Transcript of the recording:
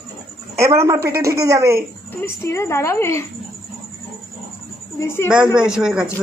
এবার আমার পেটে ঠেকে যাবে। তুমি স্থিরে দাঁড়াবে বেশি। ব্যাস ব্যাস, হয়ে গেছে।